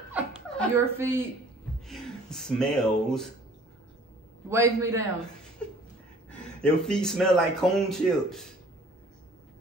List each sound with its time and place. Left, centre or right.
0.1 s chuckle: centre
1.9 s speech: centre
4.5 s a man's voice: centre
5.6 s a sound: centre
6.6 s speech: centre